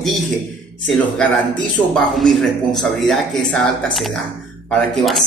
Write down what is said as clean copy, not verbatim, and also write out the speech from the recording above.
Dije, se los garantizo bajo mi responsabilidad que esa alta se da, para que